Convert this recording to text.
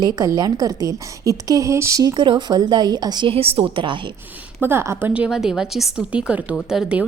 कल्याण करतील इतके हे शीघ्र फलदायी असे हे स्तोत्र आहे. बघा, आपण जेव्हा देवाची स्तुती करतो तर देव